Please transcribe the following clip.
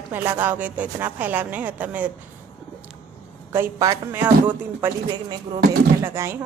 में लगाओगे तो इतना फैलाव नहीं होता। मैं कई पार्ट में और 2-3 पली बैग में ग्रो बैग में लगाई हूँ।